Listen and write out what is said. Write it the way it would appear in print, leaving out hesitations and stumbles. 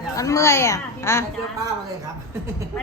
มันเมื่อยอ่ะอ่ะ เสื้อผ้ามาเลยครับ